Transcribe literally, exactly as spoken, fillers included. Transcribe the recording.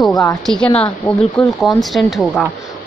होगा, ठीक है ना, वो बिल्कुल कांस्टेंट होगा।